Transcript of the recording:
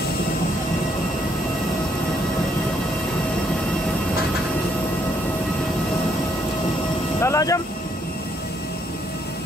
Lala jam.